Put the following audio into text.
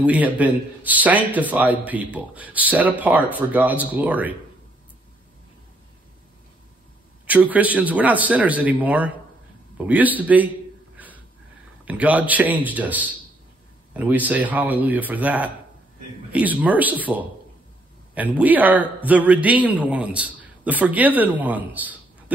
We have been sanctified people, set apart for God's glory. True Christians, we're not sinners anymore, but we used to be. And God changed us. And we say hallelujah for that. Amen. He's merciful. And we are the redeemed ones, the forgiven ones.